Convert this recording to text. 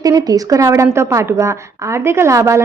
తీసుకురావడంతో పాటుగా ఆర్థిక లాభాలను.